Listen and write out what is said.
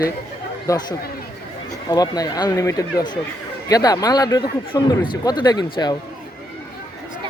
দর্শক অভাব নাই, আনলিমিটেড দর্শক। গেদা মালাটা তো খুব সুন্দর হয়েছে, কত দিয়ে কিনছাও?